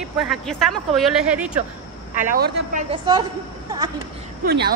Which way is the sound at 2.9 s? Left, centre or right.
Centre.